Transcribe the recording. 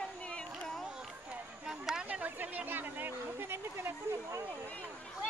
Lindo. Mándamelo, ese es mi teléfono. No tenés mi teléfono nuevo, ¿verdad?